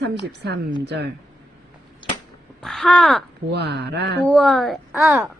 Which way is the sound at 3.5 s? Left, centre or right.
Right.